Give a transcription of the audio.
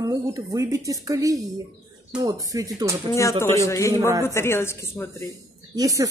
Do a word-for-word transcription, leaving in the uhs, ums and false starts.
Могут выбить из колеи. Ну вот, Свете тоже У меня тоже. почему-то тарелки не Я не могу нравятся. тарелочки смотреть. Если